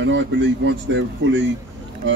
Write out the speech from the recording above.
And I believe once they're fully